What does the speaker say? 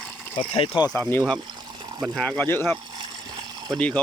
เขาใช้ท่อ3 นิ้วครับ ปัญหาก็เยอะครับ พอดีเขา